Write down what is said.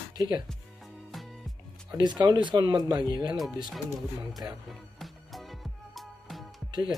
ठीक है। और डिस्काउंट विस्काउंट मत मांगिएगा, है ना, डिस्काउंट बहुत मांगते हैं आप लोग, ठीक है।